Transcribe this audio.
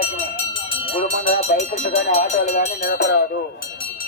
గుడి ముందర బైకులు కానీ ఆటోలు కానీ నిలపరాదు.